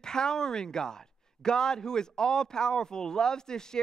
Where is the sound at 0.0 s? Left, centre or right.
Left.